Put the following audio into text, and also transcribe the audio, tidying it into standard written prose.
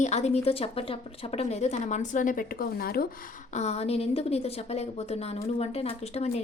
అది మీతో చెప్పడం లేదు, తన మనసులోనే పెట్టుకో ఉన్నారు. నేను ఎందుకు నీతో చెప్పలేకపోతున్నాను, నువ్వంటే నాకు ఇష్టమని నేను.